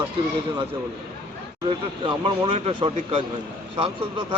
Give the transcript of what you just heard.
Justification আছে বলে। এটা আমার মনে হয় এটা সঠিক কাজ হয়নি। সাংসদরা।